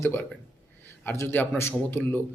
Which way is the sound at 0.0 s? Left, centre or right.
Left.